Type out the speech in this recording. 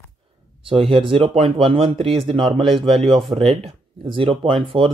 So here 0.113 is the normalized value of red, 0.4.